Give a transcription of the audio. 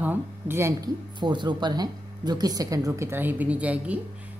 हम डिजाइन की fourth row पर हैं, जो कि सेकंड रो की तरह ही बुनी जाएगी।